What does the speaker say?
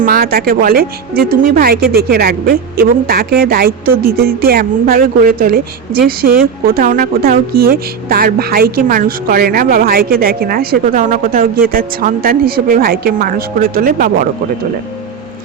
মা তাকে বলে যে তুমি ভাইকে দেখে রাখবে, এবং তাকে দায়িত্ব দিতে দিতে এমনভাবে গড়ে তোলে যে সে কোথাও না কোথাও গিয়ে তার ভাইকে মানুষ করে না বা ভাইকে দেখে না, সে কোথাও না কোথাও গিয়ে তার সন্তান হিসেবে ভাইকে মানুষ করে তোলে বা বড় করে তোলে।